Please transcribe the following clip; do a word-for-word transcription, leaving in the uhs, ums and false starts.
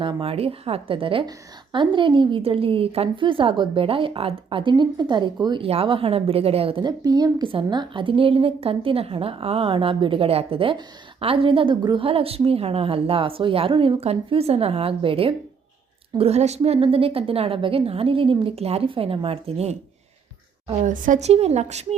ಮಾಡಿ ಹಾಕ್ತಿದ್ದಾರೆ. ಅಂದರೆ ನೀವು ಇದರಲ್ಲಿ ಕನ್ಫ್ಯೂಸ್ ಆಗೋದು ಬೇಡ. ಅದು ಹದಿನೆಂಟನೇ ತಾರೀಕು ಯಾವ ಹಣ ಬಿಡುಗಡೆ ಆಗುತ್ತೆ ಅಂದರೆ ಪಿ ಎಮ್ ಕಿಸಾನ್ನ ಹದಿನೇಳನೇ ಕಂತಿನ ಹಣ, ಆ ಹಣ ಬಿಡುಗಡೆ ಆಗ್ತದೆ. ಆದ್ದರಿಂದ ಅದು ಗೃಹಲಕ್ಷ್ಮಿ ಹಣ ಅಲ್ಲ. ಸೊ ಯಾರೂ ನೀವು ಕನ್ಫ್ಯೂಸನ್ನು ಆಗಬೇಡಿ. ಗೃಹಲಕ್ಷ್ಮಿ ಹನ್ನೊಂದನೇ ಕಂತಿನ ಹಣ ಬಗ್ಗೆ ನಾನಿಲ್ಲಿ ನಿಮಗೆ ಕ್ಲಾರಿಫೈನ ಮಾಡ್ತೀನಿ. ಸಚಿವೆ ಲಕ್ಷ್ಮಿ.